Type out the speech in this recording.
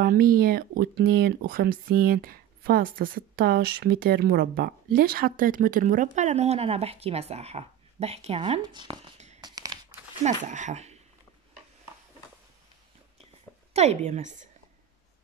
452.16 متر مربع. ليش حطيت متر مربع؟ لأنه هون أنا بحكي مساحة، بحكي عن مساحة. طيب يا مس.